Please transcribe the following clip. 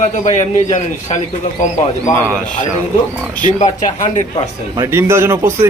তো ভাই এমনি জানেন শালিক তো কম পাওয়া যায়, পাওয়া যায় না। আর এটা কিন্তু ডিম বাচ্চা 100%। মানে ডিম দেওয়ার জন্য প্রস্তুতি।